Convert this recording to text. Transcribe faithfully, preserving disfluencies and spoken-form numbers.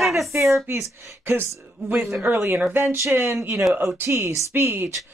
Kind of therapies, because with mm-hmm. early intervention, you know, O T, speech,